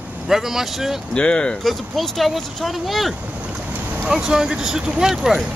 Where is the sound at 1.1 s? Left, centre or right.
Centre.